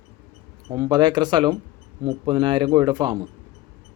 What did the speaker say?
9 acre സ്ഥലവും 30,000 കോഴിയുടെ farm.